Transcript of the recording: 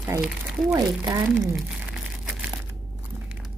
ใส่ถ้วยกัน